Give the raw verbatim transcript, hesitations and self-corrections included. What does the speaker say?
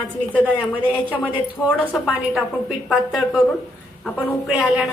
नाचणीचं दह्यामध्ये याच्यामध्ये थोडंसं पाणी टाकून पीठ पातळ करून आपण उकळी आल्यानंतर.